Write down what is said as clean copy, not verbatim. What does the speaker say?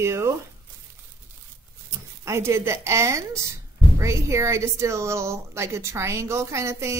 I did the end right here. I just did a little, like a triangle kind of thing.